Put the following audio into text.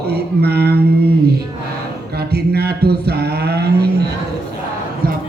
Imaṃ kaṭhinadussaṃ